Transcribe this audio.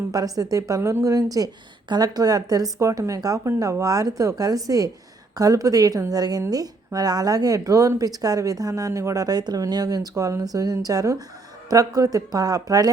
పరిస్థితి, పనుల గురించి కలెక్టర్ గారు తెలుసుకోవటమే కాకుండా వారితో కలిసి కలుపు తీయటం జరిగింది. మరి అలాగే డ్రోన్ పిచికారి విధానాన్ని కూడా రైతులు వినియోగించుకోవాలని సూచించారు. ప్రకృతి.